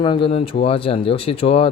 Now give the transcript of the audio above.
그는 좋아하지 않는데 역시 좋아.